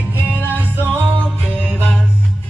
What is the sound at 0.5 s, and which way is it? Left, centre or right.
Music, right.